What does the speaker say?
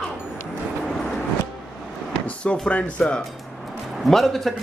So friends, మరొక చక్కటి.